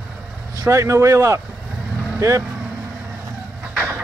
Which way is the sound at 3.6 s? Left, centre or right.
Right.